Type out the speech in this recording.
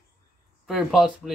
Very possibly.